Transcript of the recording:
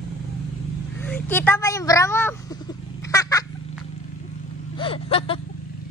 Kita pa yung bra mo.